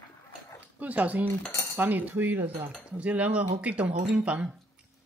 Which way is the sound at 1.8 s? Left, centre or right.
Right.